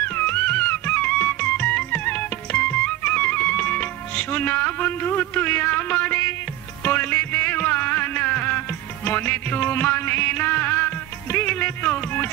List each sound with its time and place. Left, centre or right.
0.0 s music: left